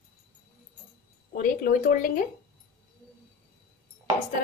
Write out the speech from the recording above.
और एक लोई तोड़ लेंगे इस तरह।